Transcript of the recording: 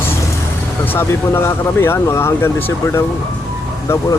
At ang sabi po ng karamihan, mga hanggang December daw po.